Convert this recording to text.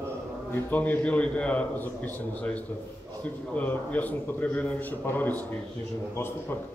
I to mi je bilo ideja za pisanje zaista. Ja sam upotrebio jedan više parodijski književni postupak.